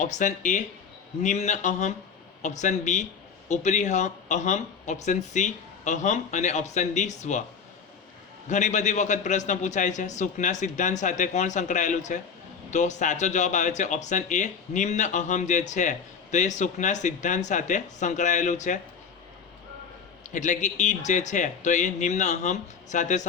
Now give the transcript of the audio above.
Option A નિમ્ન અહમ, option B ઉપરી અહમ, ઓપ્શન સી અહમ અને ઓપ્શન ડી સ્વ. ઘણી બધી વખત પ્રશ્ન પૂછાય છે, સુખના સિદ્ધાંત સાથે કોણ સંકળાયેલું છે? તો સાચો જવાબ આવે છે ઓપ્શન એ નિમ્ન અહમ જે છે તો એ સુખના સિદ્ધાંત સાથે સંકળાયેલું છે. એટલે કે ઈડ જે છે તો એ નિમ્ન અહમ સાથે.